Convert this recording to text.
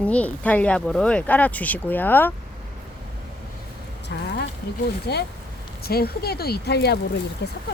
이탈리아볼을 깔아 주시고요. 자, 그리고 이제 제 흙에도 이탈리아볼을 이렇게 섞어.